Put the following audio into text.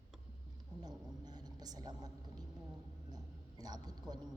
Unang-una, nagpasalamat ko nimo nga naabot ko aning.